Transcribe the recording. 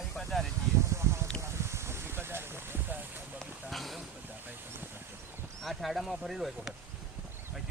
આ ઠાડામાં ફરી લો એક વખત.